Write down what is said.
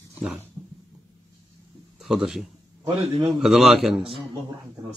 نعم، تفضل شيخ. قال الإمام هذا الله كان رحمه الله رحمة.